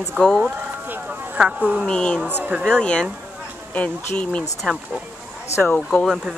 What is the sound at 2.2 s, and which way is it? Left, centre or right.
Speech, right.